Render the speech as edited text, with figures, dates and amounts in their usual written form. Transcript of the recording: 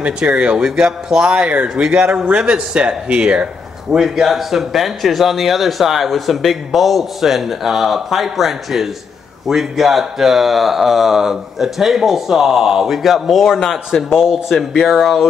Material. We've got pliers. We've got a rivet set here. We've got some benches on the other side with some big bolts and pipe wrenches. We've got a table saw. We've got more nuts and bolts and bureaus.